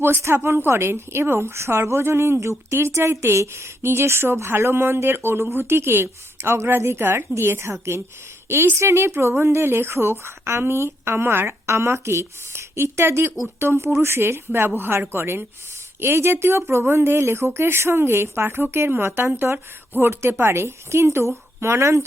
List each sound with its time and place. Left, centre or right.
0.4 s a woman's voice: right